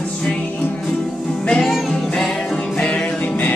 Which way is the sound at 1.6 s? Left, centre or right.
Centre.